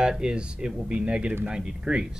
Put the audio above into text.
Is it will be negative 90 degrees.